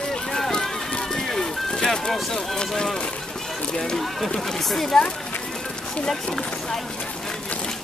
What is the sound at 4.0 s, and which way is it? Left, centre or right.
Run, centre.